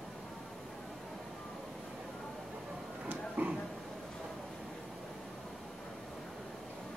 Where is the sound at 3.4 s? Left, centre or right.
Right.